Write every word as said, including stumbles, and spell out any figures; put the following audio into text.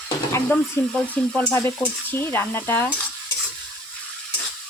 একদম সিম্পল সিম্পলভাবে করছি রান্নাটা।